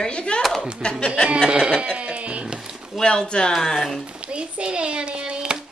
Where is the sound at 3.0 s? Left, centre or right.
Centre.